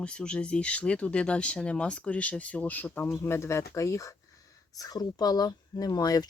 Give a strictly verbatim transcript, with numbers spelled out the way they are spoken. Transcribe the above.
Ось уже зійшли, туди далі нема, скоріше всього, що там медведка їх схрупала. Немає.